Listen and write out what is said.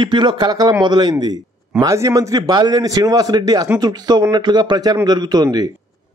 టీడీపీలో కలకలం మొదలైంది. మాజీ మంత్రి బాలినేని శ్రీనివాసరెడ్డి అసంతృప్తితో ఉన్నట్లుగా ప్రచారం జరుగుతోంది.